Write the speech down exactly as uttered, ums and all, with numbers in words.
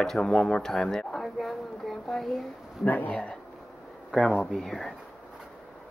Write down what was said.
To him one more time. Are Grandma and Grandpa here? Not yet. Grandma will be here.